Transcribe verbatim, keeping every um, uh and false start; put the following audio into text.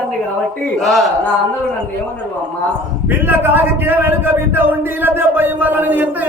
కాబట్టి నా అన్నలు నన్ను ఏమన్నారు అమ్మా? పిల్ల కాకి వెనుక బిడ్డ ఉండి ఇలా దెబ్బ ఇవ్వాలని ఎంత.